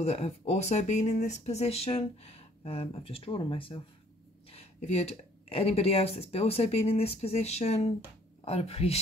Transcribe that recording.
That have also been in this position. I've just drawn on myself. If you had anybody else that's also been in this position, I'd appreciate.